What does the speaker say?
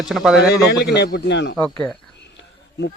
వచ్చిన 15 ఏళ్ళకి నేను పుట్టినాను. ఓకే.